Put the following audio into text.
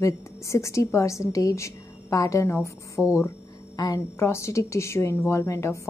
With 60% pattern of 4 and prostatic tissue involvement of